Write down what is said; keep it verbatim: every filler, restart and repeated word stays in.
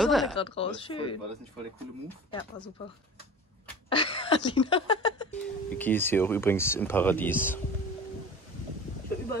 Sonne gerade raus, schön. War das nicht voll der coole Move? Ja, war super. Alina. Vicky ist hier auch übrigens im Paradies. Ich war überall.